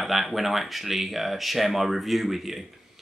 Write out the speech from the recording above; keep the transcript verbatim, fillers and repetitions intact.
That when I actually uh, share my review with you.